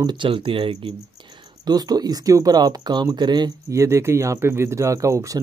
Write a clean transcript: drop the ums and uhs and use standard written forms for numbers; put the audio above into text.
चलती रहेगी। दोस्तों इसके ऊपर आप काम करें। ये देखें यहाँ पे विदड्रा का ऑप्शन।